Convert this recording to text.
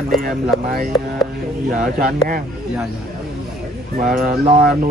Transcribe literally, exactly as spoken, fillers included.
Đi em làm mai vợ cho anh nha. Dạ dạ. Mà lo nuôi.